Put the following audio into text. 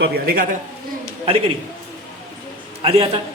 Copy आले का आता? आले कधी आले आता?